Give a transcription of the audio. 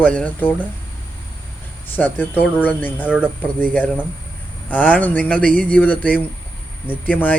വചനത്തോട്, സത്യത്തോടുള്ള നിങ്ങളുടെ പ്രതികരണം ആണ് നിങ്ങളുടെ ഈ ജീവിതത്തെയും നിത്യമായ.